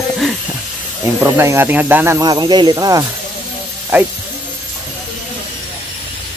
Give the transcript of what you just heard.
Improve na yung ating hagdanan mga kamugil. Ito na. Ay.